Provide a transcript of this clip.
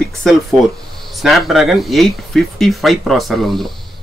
Pixel 4 Snapdragon 855 ப்ராசரில் வந்துடும்.